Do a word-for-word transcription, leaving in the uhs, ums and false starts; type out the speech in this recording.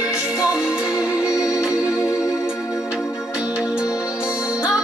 For me.